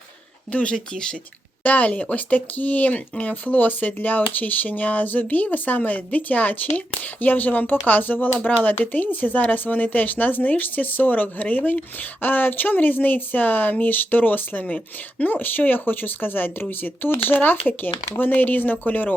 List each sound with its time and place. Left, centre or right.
0.5 s speech: centre